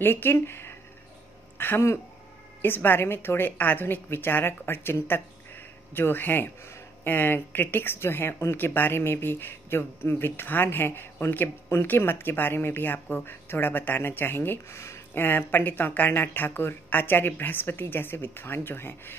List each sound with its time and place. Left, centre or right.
0.0 s a woman's voice: left